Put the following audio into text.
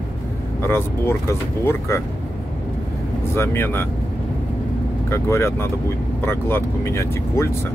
Разборка, сборка, замена, как говорят, надо будет прокладку менять и кольца.